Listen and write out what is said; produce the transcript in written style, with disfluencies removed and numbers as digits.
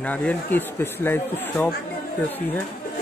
नारियल की specialised shop जैसी है।